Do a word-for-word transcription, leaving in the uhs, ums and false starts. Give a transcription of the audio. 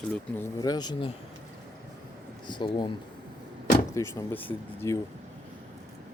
Абсолютно збережене. Салон практично без слідів.